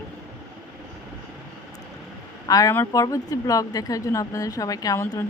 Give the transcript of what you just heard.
আর আমার পরবর্তী ব্লগ দেখার জন্য আপনাদের সবাইকে আমন্ত্রণ।